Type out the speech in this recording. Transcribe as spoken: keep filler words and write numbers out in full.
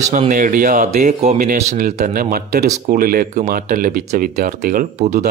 നേടിയ അതേ കോമ്പിനേഷനിൽ തന്നെ മറ്റൊരു സ്കൂളിലേക്ക് മാറ്റം ലഭിച്ച വിദ്യാർത്ഥികൾ പുതുതായി.